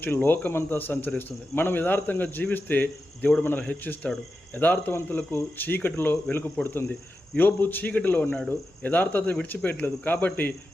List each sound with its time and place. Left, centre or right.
0.0 s speech: left